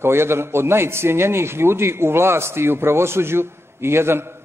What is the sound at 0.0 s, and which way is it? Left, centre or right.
A man's voice, right.